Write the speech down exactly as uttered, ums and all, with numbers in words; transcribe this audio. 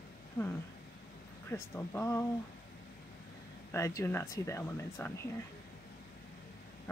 Hmm. Crystal ball. But I do not see the elements on here.